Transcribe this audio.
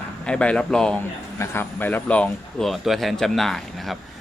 ให้ใบรับรองนะครับ ใบรับรองตัวแทนจำหน่ายนะครับ